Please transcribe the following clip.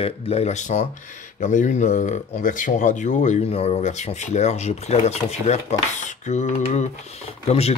de la LH101. Il y en a une en version radio et une en version filaire. J'ai pris la version filaire parce que, comme j'ai